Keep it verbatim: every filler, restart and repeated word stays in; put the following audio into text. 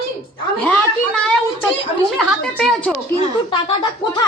হ্যাঁ কি না উত্তর, তুমি হাতে পেয়েছো, কিন্তু টাকাটা কোথায়?